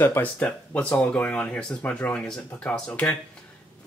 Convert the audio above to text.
Step by step what's all going on here since my drawing isn't Picasso, okay?